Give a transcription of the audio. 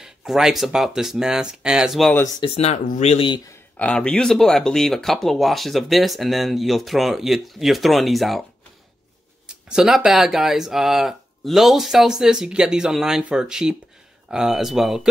Gripes about this mask, as well as it's not really reusable. I believe a couple of washes of this, and then you're throwing these out. So not bad, guys. Lowe's sells this. You can get these online for cheap as well.